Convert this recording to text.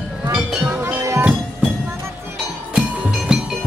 Semangat.